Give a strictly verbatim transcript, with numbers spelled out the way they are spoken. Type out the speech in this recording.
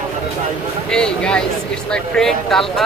Hey guys, it's my friend Talha.